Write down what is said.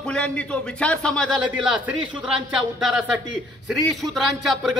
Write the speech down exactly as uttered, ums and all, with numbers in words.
फुल्यांनी जो विचार समाजाला दिला स्त्री शूद्रांच्या उद्धारासाठी, स्त्री शूद्रांच्या प्रगती.